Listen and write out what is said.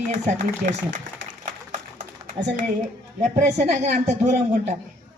Years service చేసినాం. అసలు leprosy అనగా అంత దూరంగా ఉంటాం.